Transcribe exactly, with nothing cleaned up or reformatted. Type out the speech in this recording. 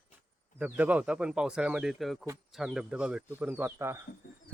धबधबा होता, पण पावसाळ्यामध्ये इथं खूप छान धबधबा भेटतो, परंतु आता.